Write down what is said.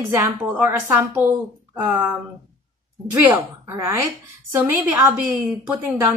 Example or a sample drill, all right? So maybe I'll be putting down